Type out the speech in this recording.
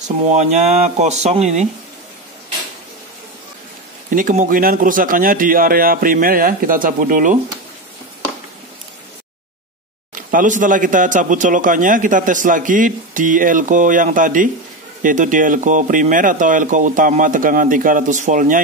Semuanya kosong ini. Ini kemungkinan kerusakannya di area primer ya. Kita cabut dulu. Lalu setelah kita cabut colokannya, kita tes lagi di elko yang tadi, yaitu di elko primer atau elko utama tegangan 300 voltnya.